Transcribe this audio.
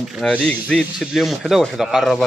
هذيك زيد شد لهم وحده وحده، قرب.